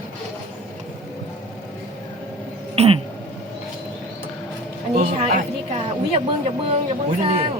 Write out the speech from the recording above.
อันนี้ช้างแอฟริกา อุ้ยอยากเบิ่ง อยากเบิ่ง อยากเบิ่งช้าง